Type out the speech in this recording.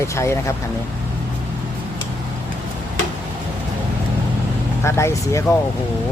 ใช้นะครับคันนี้ ถ้าไดเสียก็โอ้โห